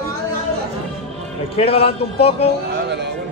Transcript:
La izquierda adelante un poco.